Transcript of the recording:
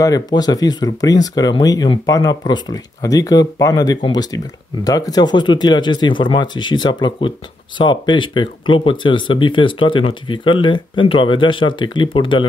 Care poți să fii surprins că rămâi în pana prostului, adică pană de combustibil. Dacă ți-au fost utile aceste informații și ți-a plăcut, să apeși pe clopoțel să bifezi toate notificările pentru a vedea și alte clipuri de ale.